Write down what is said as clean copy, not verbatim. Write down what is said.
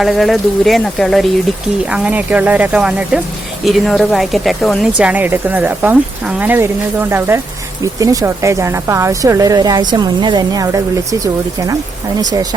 ആളുകൾ ദൂരെ നിന്നൊക്കെയുള്ളവർ, ഇടുക്കി അങ്ങനെയൊക്കെയുള്ളവരൊക്കെ വന്നിട്ട് 200 പാക്കറ്റൊക്കെ ഒന്നിച്ചാണ് എടുക്കുന്നത്. അപ്പം അങ്ങനെ വരുന്നത് കൊണ്ട് അവിടെ വിത്തിന് ഷോർട്ടേജാണ്. അപ്പോൾ ആവശ്യമുള്ളവർ ഒരാഴ്ച മുന്നേ തന്നെ അവിടെ വിളിച്ച് ചോദിക്കണം. അതിനുശേഷം.